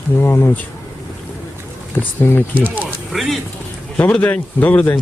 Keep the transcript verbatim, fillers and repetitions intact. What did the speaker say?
Іванович. Представники. Привіт! Добрий день, добрий день.